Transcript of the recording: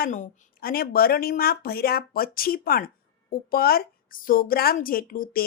અને બરણીમાં ભર્યા પછી પણ ઉપર 100 ગ્રામ જેટલું તેલ.